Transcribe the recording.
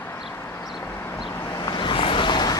(no speech)